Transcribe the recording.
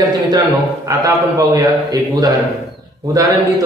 मित्रांनो, आता आपण पाहूया एक उदाहरण. उदाहरण लिहितो.